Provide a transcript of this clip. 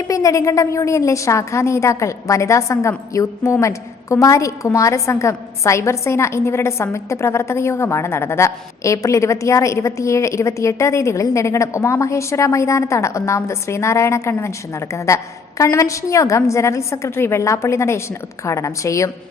നെടുങ്കണ്ടം യൂണിയനിലെ ശാഖാ നേതാക്കൾ, വനിതാ സംഘം, യൂത്ത് മൂവ്മെന്റ്, കുമാരി കുമാരസംഘം, സൈബർ സേന എന്നിവരുടെ സംയുക്ത പ്രവർത്തക യോഗമാണ് നടന്നത്. ഏപ്രിൽ 26, 27, 28 തീയതികളിൽ നെടുങ്കണ്ടം ഉമാമഹേശ്വര മൈതാനത്താണ് ഒന്നാമത് ശ്രീനാരായണ കൺവെൻഷൻ നടക്കുന്നത്. കൺവെൻഷൻ യോഗം ജനറൽ സെക്രട്ടറി വെള്ളാപ്പള്ളി നടേശൻ ഉദ്ഘാടനം ചെയ്യും.